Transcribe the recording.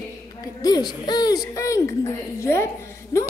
This is Yep. No.